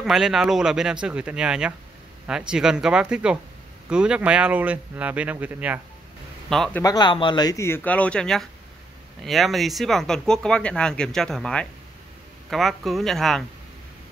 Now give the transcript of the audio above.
Máy lên alo là bên em sẽ gửi tận nhà nhá. Đấy, chỉ cần các bác thích rồi, cứ nhấc máy alo lên là bên em gửi tận nhà. Đó, thì bác nào mà lấy thì cứ alo cho em nhá. Nhà em thì ship hàng toàn quốc, các bác nhận hàng kiểm tra thoải mái. Các bác cứ nhận hàng.